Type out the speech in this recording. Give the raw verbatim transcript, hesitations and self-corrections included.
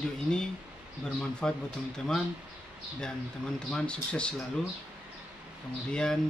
Video ini bermanfaat buat teman-teman dan teman-teman sukses selalu. Kemudian.